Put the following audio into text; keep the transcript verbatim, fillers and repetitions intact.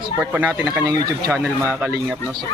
Support po natin ang kanyang YouTube channel, mga kalingap, no? So,